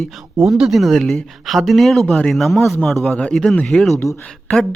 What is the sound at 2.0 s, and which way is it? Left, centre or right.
Speech, centre.